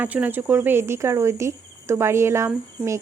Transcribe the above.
নাচু নাচু করবে এদিক আর ওইদিক। তো বাড়ি এলাম, মেয়ে।